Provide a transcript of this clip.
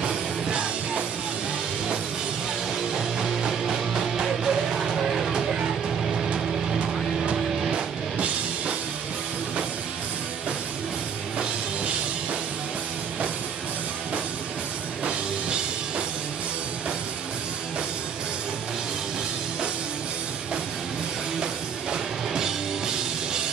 (no speech)